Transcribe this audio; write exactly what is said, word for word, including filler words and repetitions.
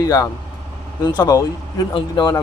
Yung sabaw, yun ang ginawa namin.